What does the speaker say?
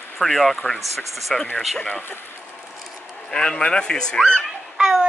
Pretty awkward in 6 to 7 years from now. And my nephew's here.